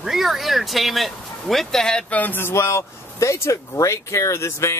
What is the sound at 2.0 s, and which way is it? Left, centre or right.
Speech, left.